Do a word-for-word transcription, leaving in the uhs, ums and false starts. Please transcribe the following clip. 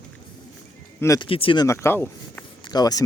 Не такі ціни на каву. Кава.